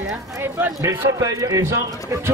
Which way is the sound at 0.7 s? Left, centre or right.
Right.